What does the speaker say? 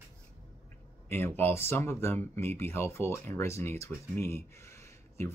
And while some of them may be helpful and resonates with me, the